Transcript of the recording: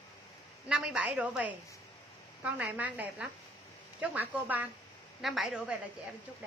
57 đổ về. Con này mang đẹp lắm. Chốt mã cô ban. 57 đổ về là chị em chốt đẹp.